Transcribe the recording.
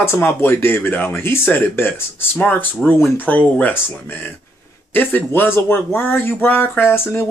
Out to my boy David Allen. He said it best. Smarks ruined pro wrestling, man. If it was a work, why are you broadcasting it?